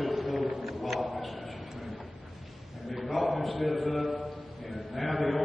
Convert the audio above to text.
Flow from a rock, that's how she claimed it. And they brought themselves up, and now they